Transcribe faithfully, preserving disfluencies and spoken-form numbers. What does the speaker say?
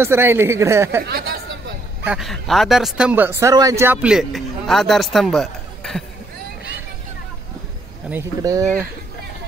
राहिले इकडे. आधारस्तंभ सर्वांचे आपले आधारस्तंभ. आणि इकडं.